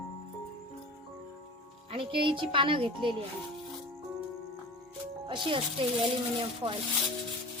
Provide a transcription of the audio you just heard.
आणि केळीची पानं घेतलेली आहे. अशी असते ही ॲल्युमिनियम फॉईल.